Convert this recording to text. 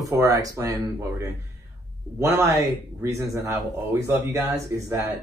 Before I explain what we're doing, one of my reasons that I will always love you guys is that